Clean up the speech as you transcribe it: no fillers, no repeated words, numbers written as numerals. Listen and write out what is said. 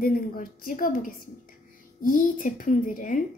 만드는 걸 찍어보겠습니다. 이 제품들은